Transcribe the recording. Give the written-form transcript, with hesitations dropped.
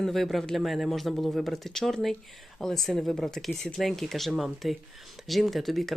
Вибрав для мене, можна було вибрати чорний, але син вибрав такий світленький, каже: "Мам, ти жінка, тобі